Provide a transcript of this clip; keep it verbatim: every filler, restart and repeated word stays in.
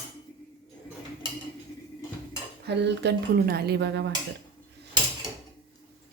हलकन फुलून आली बघा भाकर.